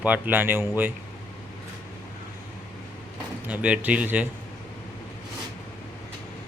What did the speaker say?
પાટલા ને એવું હોય. આ બે ડ્રીલ છે.